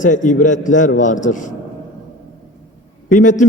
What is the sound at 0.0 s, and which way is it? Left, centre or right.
A man's voice, left.